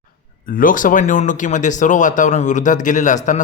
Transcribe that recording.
लोकसभा निवडणुकीमध्ये सर्व वातावरण विरोधात गेलेलं असताना.